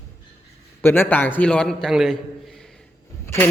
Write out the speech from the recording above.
เปิดหน้าต่างสิร้อนจังเลย แค่